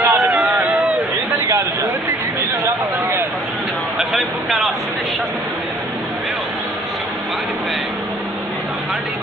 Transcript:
Ele tá ligado já. Ele já tá ligado. Aí eu falei pro cara, ó, se deixar, você tá perdendo. Meu, seu pai, velho. Harley.